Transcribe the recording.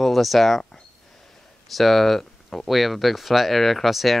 Pull this out. So we have a big flat area across here.